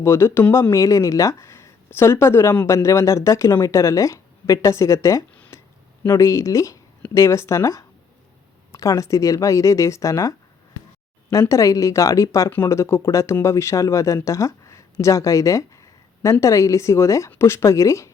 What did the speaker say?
ಹೋಗ್ಬೋದು. ತುಂಬ ಮೇಲೇನಿಲ್ಲ, ಸ್ವಲ್ಪ ದೂರ ಬಂದರೆ ಒಂದು ಅರ್ಧ ಕಿಲೋಮೀಟರಲ್ಲೇ ಬೆಟ್ಟ ಸಿಗುತ್ತೆ. ನೋಡಿ, ಇಲ್ಲಿ ದೇವಸ್ಥಾನ ಕಾಣಿಸ್ತಿದೆಯಲ್ವಾ, ಇದೇ ದೇವಸ್ಥಾನ. ನಂತರ ಇಲ್ಲಿ ಗಾಡಿ ಪಾರ್ಕ್ ಮಾಡೋದಕ್ಕೂ ಕೂಡ ತುಂಬ ವಿಶಾಲವಾದಂತಹ ಜಾಗ ಇದೆ. ನಂತರ ಇಲ್ಲಿ ಸಿಗೋದೆ ಪುಷ್ಪಗಿರಿ.